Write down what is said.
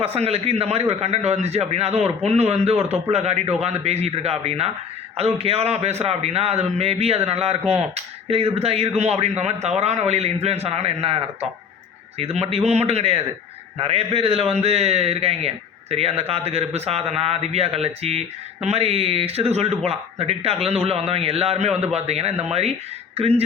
பசங்களுக்கு இந்த மாதிரி ஒரு கண்டென்ட் வந்துச்சு அப்படின்னா, அதுவும் ஒரு பொண்ணு வந்து ஒரு தொப்புல காட்டிட்டு உட்காந்து பேசிகிட்டு இருக்கா அப்படின்னா, அதுவும் கேவலமாக பேசுகிறா அப்படின்னா, அது மேபி அது நல்லாயிருக்கும், இல்லை இது இப்படி தான் இருக்குமோ அப்படின்ற மாதிரி தவறான வழியில் இன்ஃப்ளூயன்ஸ் ஆனாங்கன்னா என்ன அர்த்தம்? இது மட்டும் இவங்க மட்டும் கிடையாது, நிறைய பேர் இதில் வந்து இருக்காங்க. சரியா? அந்த காற்று கருப்பு, சாதனா, திவ்யா கள்ளச்சி, இந்த மாதிரி இஷ்டத்துக்கு சொல்லிட்டு போகலாம். இந்த டிக்டாக்லேருந்து உள்ளே வந்தவங்க எல்லாருமே வந்து பார்த்தீங்கன்னா இந்த மாதிரி கிரிஞ்சு.